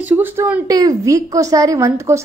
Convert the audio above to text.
చూస్తూ ఉంటే వీక్ ఒకసారి, మంత్.